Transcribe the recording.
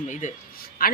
இது.